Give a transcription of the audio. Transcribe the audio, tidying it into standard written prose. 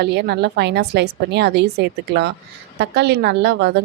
நல்லா ஃபைனாக ஸ்லைஸ் பண்ணி அதையும் சேர்த்துக்கலாம். தக்காளி நல்லா.